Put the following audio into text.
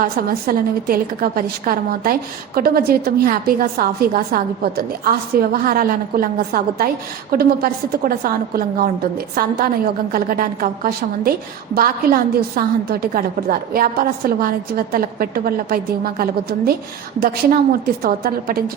సమస్యలు అనేవి తేలికగా పరిష్కారం అవుతాయి. కుటుంబ జీవితం హ్యాపీగా సాఫీగా సాగిపోతుంది. ఆస్తి వ్యవహారాలు అనుకూలంగా సాగుతాయి. కుటుంబ పరిస్థితి కూడా సానుకూలంగా ఉంటుంది. సంతాన యోగం కలగడానికి అవకాశం ఉంది. బాకీలు అంది ఉత్సాహంతో గడుపుతారు. వ్యాపారస్తులు, వాణిజ్యవేత్తలకు పెట్టుబడులపై ధీమా కలుగుతుంది. దక్షిణామూర్తి స్తోత్రాలు పఠించడం.